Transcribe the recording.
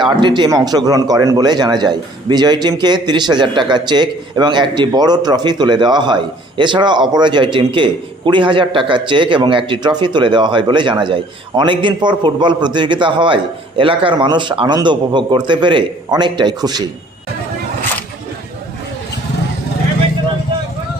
আটটি টিম অংশগ্রহণ করেন বলে জানা যায়। বিজয়ী টিমকে 30,000 টাকার চেক এবং একটি বড় ট্রফি তুলে দেওয়া হয়। এছাড়া অপরাজয় টিমকে 20,000 টাকার চেক এবং একটি ট্রফি তুলে দেওয়া হয় বলে জানা যায়। অনেকদিন পর ফুটবল প্রতিযোগিতা হওয়ায় এলাকার মানুষ আনন্দ উপভোগ করতে পেরে অনেকটাই খুশি।